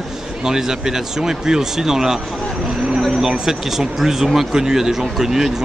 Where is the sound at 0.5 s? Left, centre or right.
Centre.